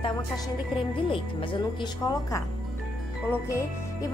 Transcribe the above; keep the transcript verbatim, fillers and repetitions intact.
Tá uma caixinha de creme de leite, mas eu não quis colocar. Coloquei e